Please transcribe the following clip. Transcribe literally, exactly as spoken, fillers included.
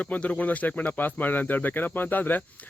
ಪಂತರು ಕೂಡ statement pass ಮಾಡ್ಯಾರ ಅಂತ ಹೇಳ್ಬೇಕೇನಪ್ಪ ಅಂತಂದ್ರೆ.